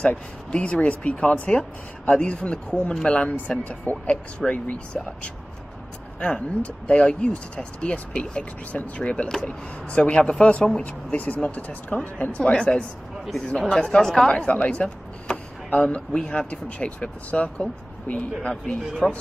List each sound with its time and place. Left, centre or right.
0.0 s speech: left
3.3 s speech: left
4.4 s speech: centre
4.9 s speech: left
6.1 s speech: left
12.5 s speech: centre
14.3 s speech: left
18.5 s speech: centre